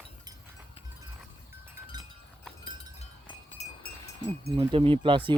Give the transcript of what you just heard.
เหมือนจะมีปลาซิว